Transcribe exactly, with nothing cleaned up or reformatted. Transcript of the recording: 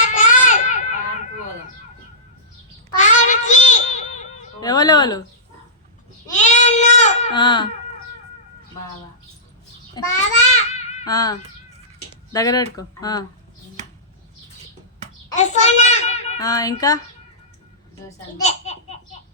Park పోదాం. ఎవరెవరు? ఆ, బావా. ఆ. దగ్గర పెట్టుకో. ఆ. ఆ, ఇంకా? దోశ.